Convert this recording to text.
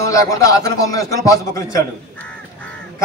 లేకుండా అతని బొమ్మ వేసుకుని పాస్బుక్లు ఇచ్చాడు.